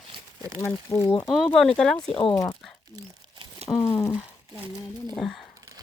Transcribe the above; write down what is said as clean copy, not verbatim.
เห็ดมันปูพวกนี้กำลังสิออก หลังงานด้วยนะ จ้ะ